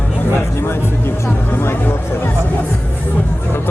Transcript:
Знімається дівчина, знімає хлопця.